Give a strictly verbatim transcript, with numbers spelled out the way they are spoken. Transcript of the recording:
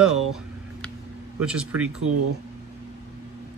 Which is pretty cool.